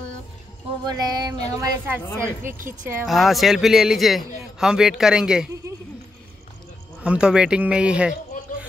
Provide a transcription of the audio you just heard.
वो बोले मैं हमारे साथ सेल्फी खींचे। हाँ, सेल्फी ले लीजिए, हम वेट करेंगे, हम तो वेटिंग में ही है।